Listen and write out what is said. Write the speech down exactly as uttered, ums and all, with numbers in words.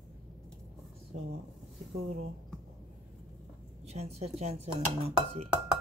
So, siguro, tsansa-tsansa na lang kasi.